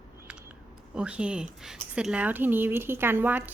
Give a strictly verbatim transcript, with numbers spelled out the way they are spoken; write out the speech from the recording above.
โอเค เสร็จแล้วทีนี้วิธีการวาด